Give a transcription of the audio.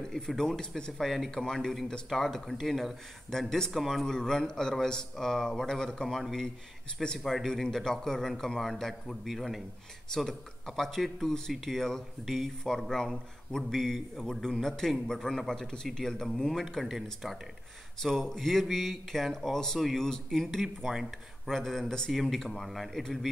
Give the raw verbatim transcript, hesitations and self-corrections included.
If you don't specify any command during the start the container, then this command will run. Otherwise, uh, whatever the command we specify during the docker run command, that would be running. So the Apache two C T L D foreground would be would do nothing but run Apache two C T L the moment container started. So here we can also use entry point rather than the C M D command line. It will be